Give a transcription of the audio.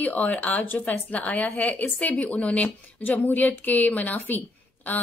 और आज जो फैसला आया है इससे भी उन्होंने जमहूरियत के मनाफी।